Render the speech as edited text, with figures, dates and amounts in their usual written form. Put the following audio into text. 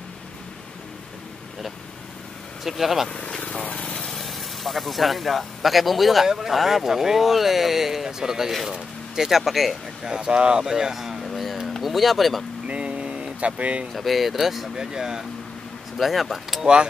Udah. Siap, silakan, Bang. Oh. Pakai bumbu ini enggak? Pakai bumbu itu enggak? Ah, boleh. Sorot lagi, sorot. Kecap pakai. Kecap. Banyak. Banyak. Bumbunya apa nih, Bang? Ini cabe. Cabe, terus? Cabe aja. Sebelahnya apa? Kuah.